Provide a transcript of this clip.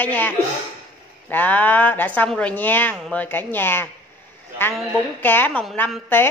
Cả nhà. Đó, đã xong rồi nha. Mời cả nhà ăn bún cá mồng 5 Tết.